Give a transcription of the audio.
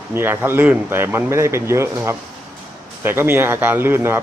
มีการคลัตช์ลื่นแต่มันไม่ได้เป็นเยอะนะครับ แต่ก็มีอาการลื่นนะครับ